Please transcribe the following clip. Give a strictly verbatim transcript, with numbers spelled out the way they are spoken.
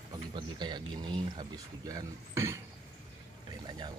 Pagi-pagi kayak gini habis hujan, enaknya.